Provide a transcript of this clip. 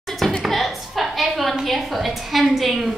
Certificates for everyone here for attending.